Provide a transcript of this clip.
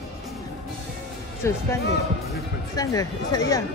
So stand there. Stand there. So, yeah.